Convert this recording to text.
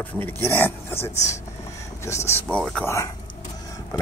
For me to get in because it's just a smaller car. But